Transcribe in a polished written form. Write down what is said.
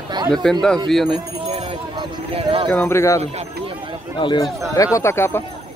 Depende da via, né? Quer não, obrigado. Valeu. É quanto a capa?